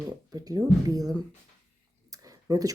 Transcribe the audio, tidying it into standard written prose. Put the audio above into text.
Петлю білим. Ниточку.